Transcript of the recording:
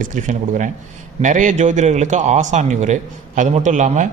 டிஸ்கிரிப்ஷனில் கொடுக்குறேன். நிறைய ஜோதிடர்களுக்கு ஆசான் இவர். அது மட்டும் இல்லாமல்